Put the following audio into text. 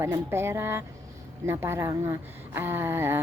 Ng pera, na parang